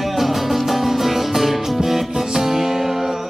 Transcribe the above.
The picnic is here.